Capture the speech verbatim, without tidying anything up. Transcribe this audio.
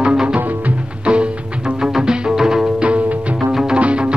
(no speech)